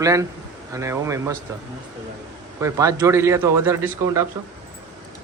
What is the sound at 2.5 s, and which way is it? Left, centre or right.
A man's voice, centre.